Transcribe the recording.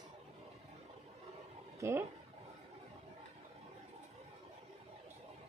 Okey.